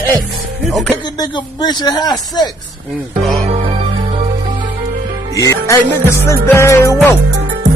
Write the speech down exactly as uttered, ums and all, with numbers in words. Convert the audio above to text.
X. Okay, nigga, bitch and have sex. Mm. Yeah. Hey, nigga sleep, they ain't woke.